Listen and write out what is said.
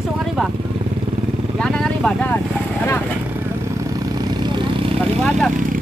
So ari ba? Yana ari ba daan? Ana. Kaliwaga.